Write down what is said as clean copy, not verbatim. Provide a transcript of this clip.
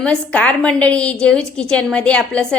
नमस्कार मंडळी, जेऊज किचनमध्ये आपलं.